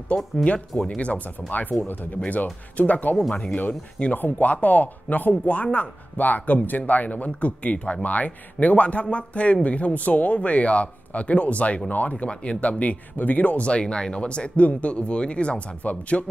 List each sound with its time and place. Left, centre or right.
0.4 s speech: left
4.2 s speech: left
6.1 s speech: left
13.7 s speech: left